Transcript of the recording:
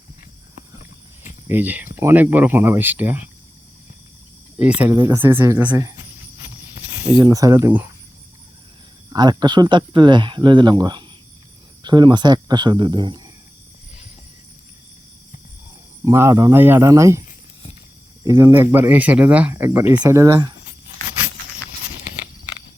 এই যে অনেক বড় ফোনা বাইশটা, এই সাইডে যাইতেছে, এই সাইডে যাইতেছে, এই জন্য সাইডে দেবো। আর একটা শোল থাকলে লই দিলাম গো। শৈল মাছে একটা শোল দিয়ে দেবেন, মা আডা নাই, আডা নাই, এই জন্য একবার এই সাইডে যা, একবার এই সাইডে যা।